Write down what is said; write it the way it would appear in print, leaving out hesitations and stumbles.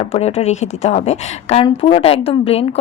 তারপরে ওটা রেখে দিতে হবে, কারণ পুরোটা একদম ব্লেন্ড।